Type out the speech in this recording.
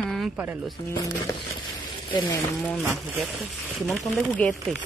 Para los niños. Tenemos más juguetes. Un montón de juguetes.